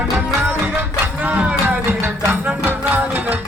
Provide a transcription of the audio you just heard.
நன்னாதீனம் தன்னாதீனம் தன்னன்னாதீனம்.